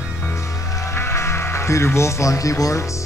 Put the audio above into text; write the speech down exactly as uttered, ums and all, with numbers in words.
Peter Wolf on keyboards.